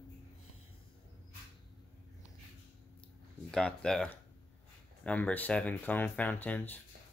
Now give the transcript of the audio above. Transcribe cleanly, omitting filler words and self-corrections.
Got the number 7 cone fountains.